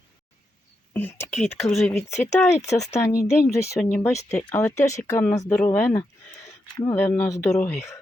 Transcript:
Квітка вже відцвітається, останній день вже сьогодні, бачите, але теж яка вона здоровена, ну, але вона з дорогих.